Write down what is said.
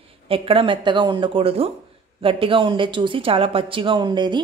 ఎక్కడ మెత్తగా ఉండకూడదు, గట్టిగా ఉండేది చూసి చాలా పచ్చిగా ఉండేది.